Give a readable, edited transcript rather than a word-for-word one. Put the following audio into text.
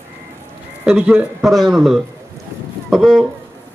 എനിക്ക് പറയാനുള്ളത്. അപ്പോൾ.